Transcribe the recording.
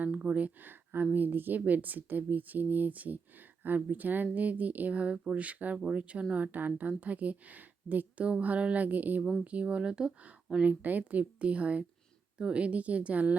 করে আমি এদিকে বেডশিটটা বিছিয়ে নিয়েছি। আর বিছানা যদি এভাবে পরিষ্কার পরিচ্ছন্ন আর টান টান থাকে, দেখতেও ভালো লাগে এবং কী বলো তো, অনেকটাই তৃপ্তি হয়। তো এদিকে জানলা।